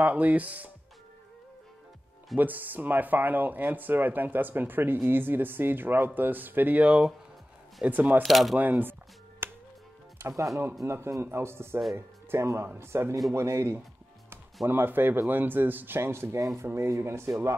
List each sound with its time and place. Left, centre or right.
0.0 s speech: right
2.3 s speech: right
8.2 s speech: centre
8.5 s speech: right
9.4 s music: right
10.2 s a man's voice: right
14.7 s a man's voice: right